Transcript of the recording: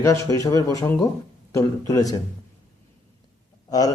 শৈশবের প্রসঙ্গ তুলেছেন। আর।